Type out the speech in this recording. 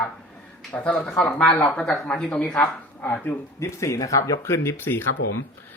แต่ถ้าเราจะเข้าหลังบ้านเราก็จะมาที่ตรงนี้ครับที่ diff 4นะครับ ยกขึ้น diff 4ครับผม